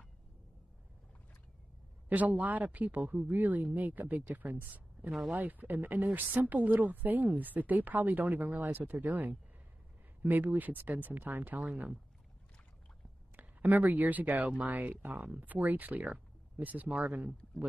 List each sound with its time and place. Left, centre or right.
2.0 s speech: right
4.6 s a sound: right
5.3 s speech: right
13.4 s speech: right
16.1 s a sound: right
17.0 s speech: right